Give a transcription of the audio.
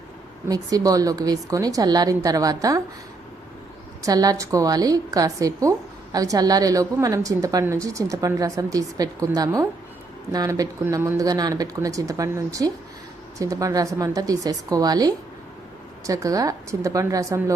Mixie బౌల్లోకి వేసుకొని చల్లారిన తర్వాత చల్లార్చుకోవాలి కాసేపు. అవి చల్లారేలోపు మనం చింతపండు నుంచి చింతపండు రసం తీసి పెట్టుకుందాము. ముందుగా నానబెట్టుకున్న చింతపండు నుంచి చింతపండు రసం అంతా తీసేసుకోవాలి. చక్కగా చింతపండు రసంలో.